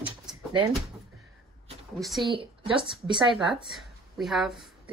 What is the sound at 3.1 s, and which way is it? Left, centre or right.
Speech, centre.